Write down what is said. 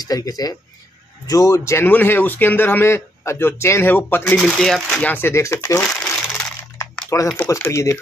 इस तरीके से जो जेन्युइन है उसके अंदर हमें जो चेन है वो पतली मिलती है, आप यहाँ से देख सकते हो। थोड़ा सा फोकस करिए, देख।